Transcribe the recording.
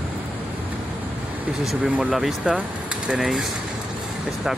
Y si subimos la vista, tenéis esta